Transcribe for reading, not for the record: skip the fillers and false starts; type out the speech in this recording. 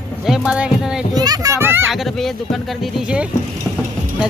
જય માતા મિત્રો, જો આપણા સાગરભાઈએ દુકાન કરી દીધી છે. ને.